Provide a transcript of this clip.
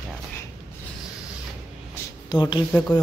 तो होटल पे कोई।